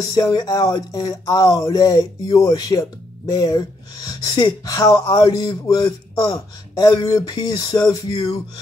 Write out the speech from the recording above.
Sell me out and I'll let your ship bare. See how I leave with every piece of you.